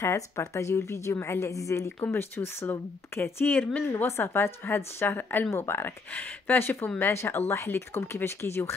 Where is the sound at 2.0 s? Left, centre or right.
Left.